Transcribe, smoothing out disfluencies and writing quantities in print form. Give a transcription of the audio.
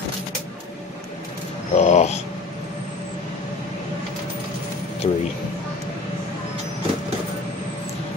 Oh. 3.